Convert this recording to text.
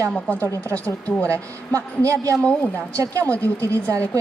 Siamo contro le infrastrutture, ma ne abbiamo una, cerchiamo di utilizzare.